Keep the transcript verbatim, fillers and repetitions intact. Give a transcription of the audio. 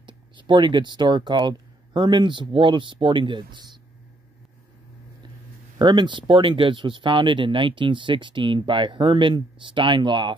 Sporting goods store called Herman's World of Sporting Goods. Herman's Sporting Goods was founded in nineteen sixteen by Herman Steinlauf.